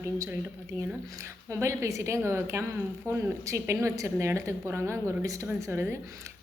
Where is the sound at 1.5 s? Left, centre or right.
Right.